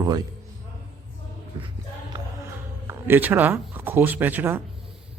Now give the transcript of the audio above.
হয়। এছাড়া খোস প্যাঁচড়া।